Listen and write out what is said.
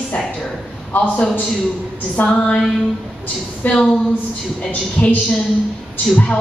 Sector, also to design, to films, to education, to health.